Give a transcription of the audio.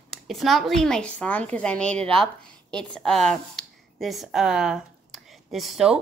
It's not really my slime because I made it up. It's this soap.